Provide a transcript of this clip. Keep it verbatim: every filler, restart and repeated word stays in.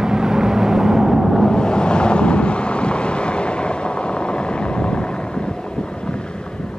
(no speech)